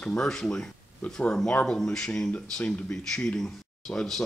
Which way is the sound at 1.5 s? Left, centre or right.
Left.